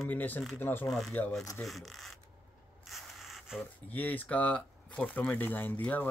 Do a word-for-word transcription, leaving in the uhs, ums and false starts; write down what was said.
Combination कितना सोहना दिया हुआ जी, देख लो। और ये इसका फोटो में डिजाइन दिया हुआ।